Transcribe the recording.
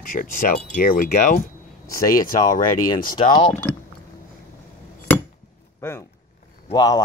So here we go. See, it's already installed. Boom. Voila.